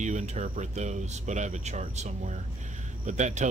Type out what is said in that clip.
You interpret those, but I have a chart somewhere. But that tells